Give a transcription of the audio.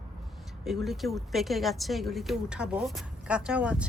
এগুলিকে পেকে গেছে, এগুলিকে উঠাবো, কাঁচাও আছে।